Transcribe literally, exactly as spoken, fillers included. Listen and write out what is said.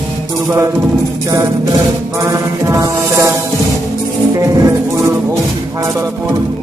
Super duper, Manata. Full of ocean, hyper full.